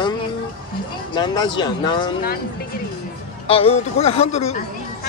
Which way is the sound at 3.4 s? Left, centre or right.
Centre.